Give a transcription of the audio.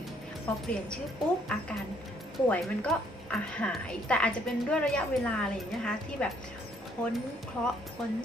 พอเปลี่ยนชื่อปุ๊บอาการป่วยมันก็หาย แต่อาจจะเป็นด้วยระยะเวลาอะไรอย่างเงี้ยนะคะที่แบบพ้นเคราะห์พ้น